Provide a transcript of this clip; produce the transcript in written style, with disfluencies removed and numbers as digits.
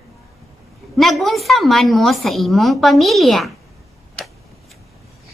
Nagunsa man mo sa imong pamilya?